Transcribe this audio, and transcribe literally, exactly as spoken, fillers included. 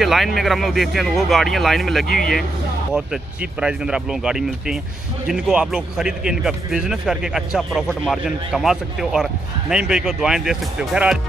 Line में अगर हम लोग देखते हैं तो वो गाड़ियाँ लाइन में लगी हुई हैं। बहुत चीप प्राइस के अंदर आप लोगों को गाड़ी मिलती हैं, जिनको आप लोग खरीद के इनका बिजनेस करके एक अच्छा प्रॉफिट मार्जिन कमा सकते हो और नईम भाई को दुआएं दे सकते हो। खैर आज।